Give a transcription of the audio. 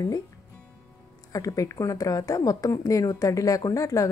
అట్లా పెట్టుకున్న తర్వాత మొత్తం నేను తడి లేకుండా అట్లా.